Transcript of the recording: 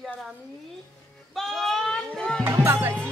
আর আমি।